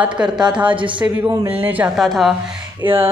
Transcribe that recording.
करता था, जिससे भी वो मिलने जाता था।